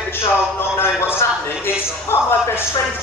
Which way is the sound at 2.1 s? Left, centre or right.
Left.